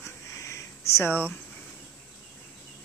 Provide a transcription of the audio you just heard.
So.